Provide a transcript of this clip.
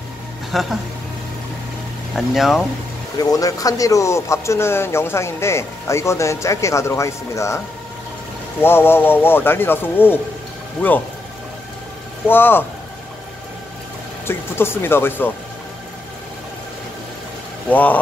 안녕. 그리고 오늘 칸디루 밥 주는 영상인데, 이거는 짧게 가도록 하겠습니다. 와, 와, 와, 와, 난리 났어. 오, 뭐야. 와, 저기 붙었습니다 벌써. 와.